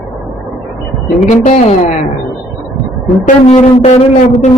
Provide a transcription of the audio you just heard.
ఎందుకంటే ఉంటే మీరుంటారు, లేకపోతే.